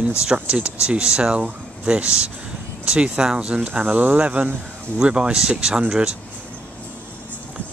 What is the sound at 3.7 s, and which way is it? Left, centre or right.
Speech, right.